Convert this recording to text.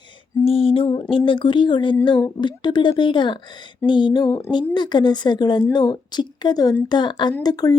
ನೀನು ನಿನ್ನ ಗುರಿಗಳನ್ನು ಬಿಟ್ಟು ಬಿಡಬೇಡ. ನೀನು ನಿನ್ನ ಕನಸುಗಳನ್ನು ಚಿಕ್ಕದು ಅಂತ ಅಂದುಕೊಳ್ಳ.